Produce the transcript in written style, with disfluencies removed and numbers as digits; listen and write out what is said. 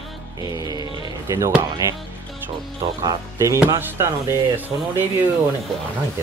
電動ガンをね、ちょっと買ってみましたので、そのレビューをね、こう穴開いて